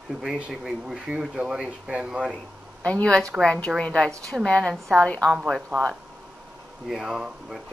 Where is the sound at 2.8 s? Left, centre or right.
Centre.